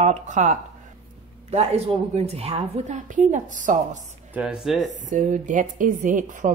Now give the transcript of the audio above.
Cod. That is what we're going to have with our peanut sauce. That's it. So that is it from.